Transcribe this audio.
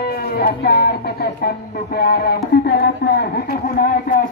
අසාර්ථක පන්දු ප්‍රාරම්භ සිත ලක්වා හිටපු නායකයා.